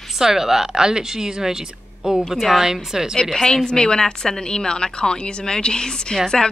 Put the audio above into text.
Sorry about that. I literally use emojis all the time, so it's really upsetting for me. It pains me when I have to send an email and I can't use emojis. So I have